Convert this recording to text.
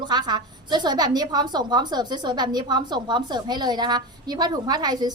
ลูกค้าคะสวยๆแบบนี้พร้อมส่งพร้อมเสิร์ฟสวยๆแบบนี้พร้อมส่งพร้อมเสิร์ฟให้เลยนะคะ มีผ้าถุงผ้าไทย.